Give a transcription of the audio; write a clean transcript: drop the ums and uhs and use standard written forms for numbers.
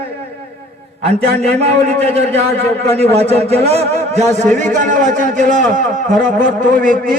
आणि त्या नियमावलीच्या जर ज्या सेवकांनी वाचन केलं, ज्या सेविकानं वाचन केलं, खरोखर तो व्यक्ती.